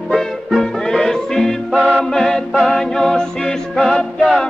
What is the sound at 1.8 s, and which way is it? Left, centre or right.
Music, left.